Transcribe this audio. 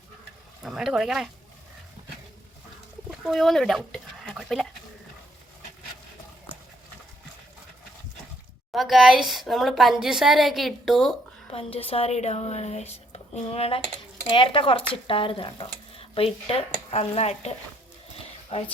നന്നായിട്ട് കുഴക്കണേ. പോയോന്നൊരു ഡൗട്ട്. ആ, കുഴപ്പമില്ല. അപ്പോൾ ഗൈസ്, നമ്മൾ പഞ്ചസാരയൊക്കെ ഇട്ടു. പഞ്ചസാര ഇടാൻ ഗൈസ്. നിങ്ങളുടെ നേരത്തെ കുറച്ചിട്ടായിരുന്നു കേട്ടോ. അപ്പോൾ ഇട്ട് നന്നായിട്ട് കുഴച്ച്.